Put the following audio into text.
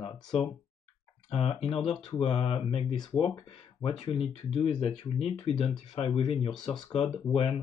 So in order to make this work, what you need to do is that you need to identify within your source code when